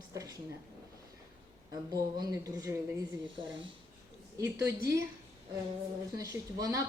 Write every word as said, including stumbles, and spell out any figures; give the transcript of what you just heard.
Страшне, бо вони дружили із лікарем. І тоді, е, значить, вона.